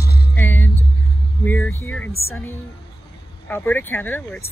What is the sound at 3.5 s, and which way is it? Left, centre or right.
Speech, centre.